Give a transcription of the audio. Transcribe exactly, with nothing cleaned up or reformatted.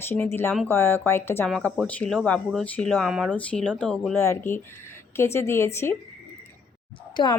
মেশিনে দিলাম। কয়েকটা জামা কাপড় ছিল, বাবুরও ছিল, আমারও ছিল, তো ওগুলো আর কি কেচে দিয়েছি। তো।